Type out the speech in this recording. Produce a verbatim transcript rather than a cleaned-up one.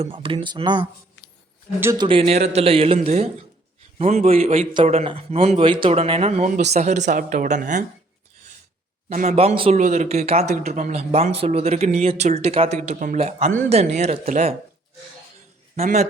அப்படின்னு சொன்னால், தஹஜ்ஜத்துடைய நேரத்தில் எழுந்து நோன்பு வைத்த உடனே, நோன்பு வைத்த உடனேனா நோன்பு சஹர் சாப்பிட்ட உடனே நம்ம பாங் சொல்வதற்கு காத்துக்கிட்டு இருப்போம்ல, பாங் சொல்வதற்கு நிய்யத் சொல்லிட்டு காத்துக்கிட்டு இருப்போம்ல, அந்த நேரத்தில் நம்ம.